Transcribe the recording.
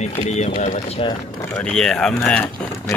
के लिए हमारा बच्चा और ये हम हैं।